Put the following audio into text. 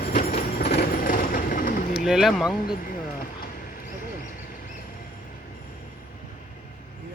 ಇಲ್ಲೆಲ್ಲ ಮಂಗದ.